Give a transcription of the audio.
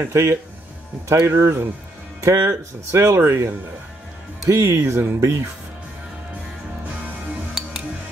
Guarantee it. And taters and carrots and celery and peas and beef.